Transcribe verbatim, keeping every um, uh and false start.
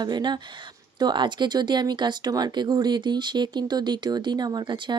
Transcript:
হবে না। তো আজকে যদি আমি কাস্টমারকে ঘুরিয়ে দিই, সে কিন্তু দ্বিতীয় দিন আমার কাছে।